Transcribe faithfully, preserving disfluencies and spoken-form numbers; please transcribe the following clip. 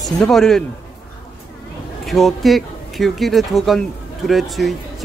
신나버린 교객 교객의 도관 두레.